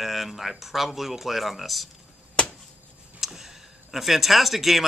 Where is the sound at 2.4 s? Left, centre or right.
Left.